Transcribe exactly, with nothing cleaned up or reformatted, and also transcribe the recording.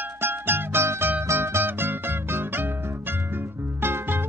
(no speech)